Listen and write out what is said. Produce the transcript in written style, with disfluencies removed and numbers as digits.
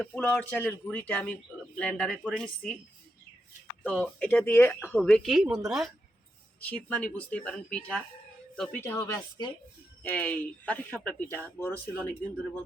পোলাওর চালের গুঁড়িটা আমি ব্লেন্ডারে করে নিচ্ছি। তো এটা দিয়ে হবে কি বন্ধুরা, শীত মানে বুঝতেই পারেন পিঠা। তো পিঠা হবে আজকে এই পাটিসাপটা পিঠা। বড় ছিল অনেকদিন ধরে।